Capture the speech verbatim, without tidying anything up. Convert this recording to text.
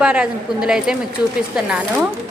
దీపారాధన కుందులు అయితే మీకు చూపిస్తున్నాను.